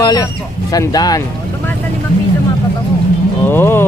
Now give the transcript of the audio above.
100. Tumaas na 5 piso mga pabango. Oo.